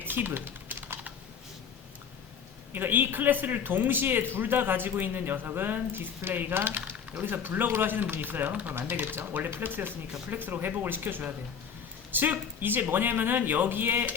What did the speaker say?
Active. 그러니까 이 클래스를 동시에 둘 다 가지고 있는 녀석은 디스플레이가 여기서 블럭으로 하시는 분이 있어요. 그럼 안 되겠죠. 원래 flex였으니까 flex로 회복을 시켜줘야 돼요. 즉 이제 뭐냐면은 여기에.